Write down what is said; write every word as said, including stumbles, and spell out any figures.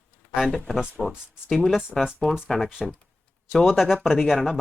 And response, stimulus response connection, ചോദക പ്രതികരണ.